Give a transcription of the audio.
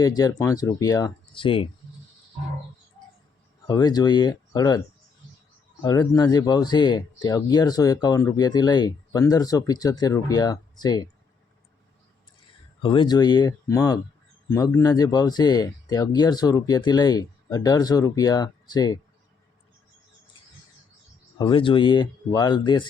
2005 રૂપિયા છે. હવે જોઈએ અડદ. અડદના જે ભાવ છે તે 1151 રૂપિયાથી લઈ 1575 રૂપિયા છે. હવે જોઈએ મગ. મગના જે ભાવ છે તે 1100 રૂપિયાથી લઈ 1800 રૂપિયા છે. હવે જોઈએ વાલ દેશી.